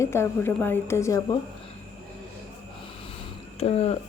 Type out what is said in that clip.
তারপরে বাড়িতে যাব। তো।